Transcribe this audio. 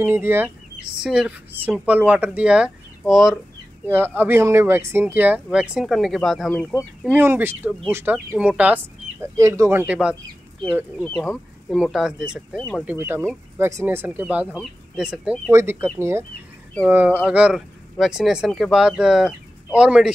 नहीं दिया है, सिर्फ सिंपल वाटर दिया है। और अभी हमने वैक्सीन किया है। वैक्सीन करने के बाद हम इनको इम्यून बूस्टर इमोटास 1-2 घंटे बाद इनको हम इमोटास दे सकते हैं। मल्टीविटामिन वैक्सीनेशन के बाद हम दे सकते हैं, कोई दिक्कत नहीं है। अगर वैक्सीनेशन के बाद और मेडिसिन।